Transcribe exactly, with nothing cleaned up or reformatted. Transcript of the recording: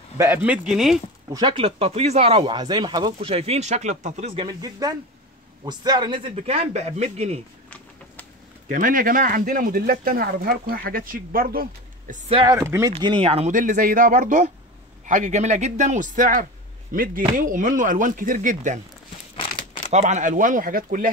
بقى ب مية جنيه، وشكل التطريزه روعه زي ما حضراتكم شايفين، شكل التطريز جميل جدا، والسعر نزل بكام؟ بقى ب مية جنيه. كمان يا جماعة عندنا موديلات تانية هعرضها لكم، حاجات شيك برضو، السعر ب مية جنيه. يعني موديل زي ده برضو حاجة جميلة جدا، والسعر مية جنيه، ومنه ألوان كتير جدا، طبعا ألوان وحاجات كلها.